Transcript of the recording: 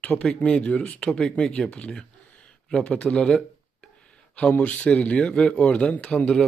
Top ekmeği diyoruz. Top ekmek yapılıyor. Rapatılara hamur seriliyor ve oradan tandıra.